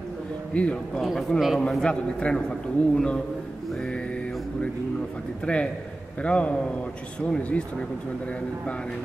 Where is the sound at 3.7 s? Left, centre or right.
Centre.